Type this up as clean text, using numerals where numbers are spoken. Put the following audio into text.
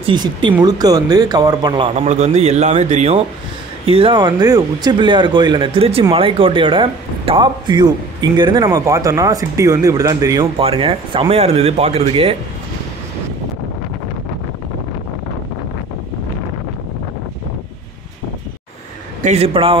Trichy city முழுக்க வந்து cover பண்ணலாம். நம்மளுக்கு வந்து எல்லாமே தெரியும். இதுதான் வந்து உச்சி பிள்ளையார் கோயில், அந்த திருச்சி மலைக்கோட்டையோட டாப் வியூ. இங்கேருந்து நம்ம பார்த்தோம்னா சிட்டி வந்து இப்படி தான் தெரியும். பாருங்கள், செமையாக இருந்தது பார்க்குறதுக்கே. கைஸ், இப்போ நான்